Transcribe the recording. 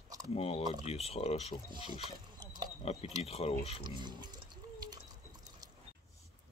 Молодец, хорошо кушаешь. Аппетит хороший у него.